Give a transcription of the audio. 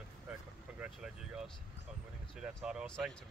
Congratulate you guys on winning the 2-day title. I was saying to